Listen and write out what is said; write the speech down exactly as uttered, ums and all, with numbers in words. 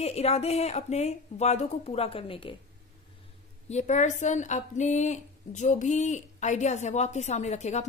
इरादे हैं अपने वादों को पूरा करने के। ये पर्सन अपने जो भी आइडियाज है वो आपके सामने रखेगा।